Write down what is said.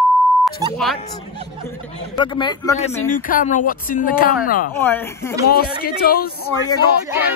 Twat. Look at me, look at me. There's a new camera. What's in the camera? Oi. More Skittles? Oh, you got.